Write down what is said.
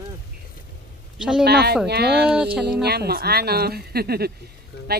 Cha lên nó phở thế, cha lên nó phở. Nó.